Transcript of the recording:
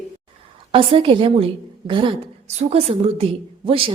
असं केल्यामुळे घरात सुख, समृद्धी व